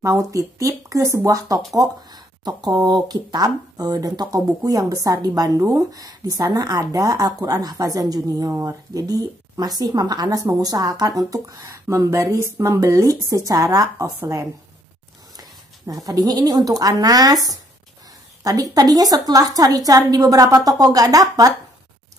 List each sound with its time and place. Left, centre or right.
0.0 s a woman's voice: right
15.9 s speech: right